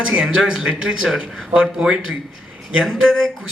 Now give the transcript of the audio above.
Enjoys literature or poetry. ಎಂಥದೇ ಖುಷಿ.